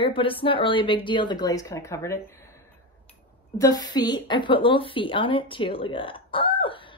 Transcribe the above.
But it's not really a big deal. The glaze kind of covered it. The feet, I put little feet on it too. Look at that. Oh!